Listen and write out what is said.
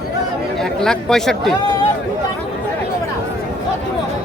1,65,000।